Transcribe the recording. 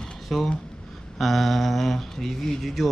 So review jujur.